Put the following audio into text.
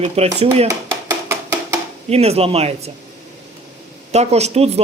Відпрацює і не зламається. Також тут.